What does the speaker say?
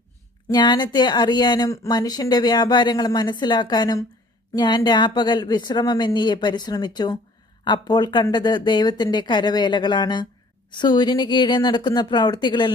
ജ്ഞാനത്തെ അറിയാനും മനുഷ്യന്റെ വ്യാപാരങ്ങൾ മനസ്സിലാക്കാനും ഞാൻ രാപ്പകൽ വിശ്രമമെന്നിയെ പരിശ്രമിച്ചു. അപ്പോൾ കണ്ടത് ദൈവത്തിന്റെ കരവേലകളാണ്. സൂര്യന് കീഴെ നടക്കുന്ന പ്രവൃത്തികളെല്ലാം.